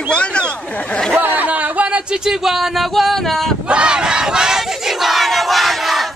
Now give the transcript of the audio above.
Guana. Guana, guana, chichi, guana, guana. Guana, guana, chichi, guana, guana.